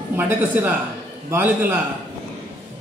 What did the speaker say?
మడకశిర బాలికల.